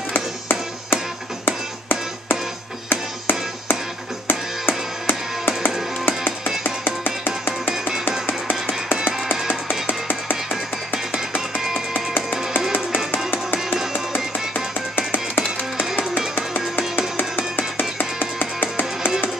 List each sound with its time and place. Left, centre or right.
0.1 s music: left
11.5 s music: centre
11.9 s music: left
13.7 s music: centre
14.1 s music: left